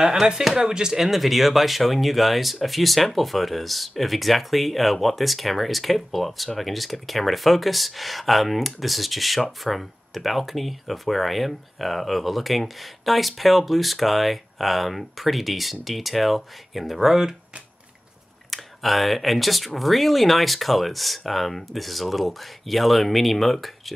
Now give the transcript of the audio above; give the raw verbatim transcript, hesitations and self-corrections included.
Uh, and I figured I would just end the video by showing you guys a few sample photos of exactly uh, what this camera is capable of. So if I can just get the camera to focus. Um, this is just shot from the balcony of where I am, uh, overlooking nice pale blue sky, um, pretty decent detail in the road. Uh, and just really nice colors. Um, this is a little yellow mini moke.